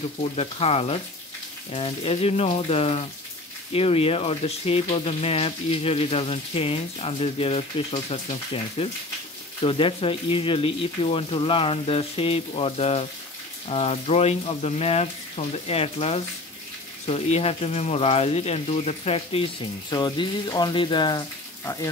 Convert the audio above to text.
To put the colors, and as you know, the area or the shape of the map usually doesn't change unless there are special circumstances. So that's why usually if you want to learn the shape or the drawing of the maps from the atlas, so you have to memorize it and do the practicing. So this is only the